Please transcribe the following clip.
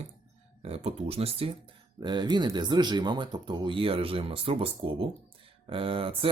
Потужності. Він йде з режимами, тобто є режим стробоскопу. Це